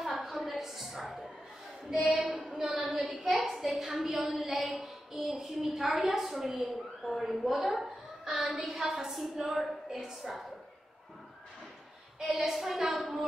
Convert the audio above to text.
A complex structure. The non-amniotic eggs, they can be only laid in humid areas or in water, and they have a simpler structure. And let's find out more.